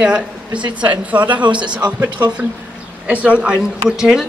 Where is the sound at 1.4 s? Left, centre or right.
Right.